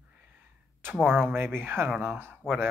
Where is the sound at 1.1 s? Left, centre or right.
Right.